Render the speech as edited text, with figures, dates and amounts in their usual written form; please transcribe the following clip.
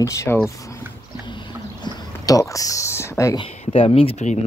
Mixture of dogs, like they are mixed breed.